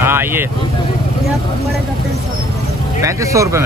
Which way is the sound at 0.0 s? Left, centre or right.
Centre.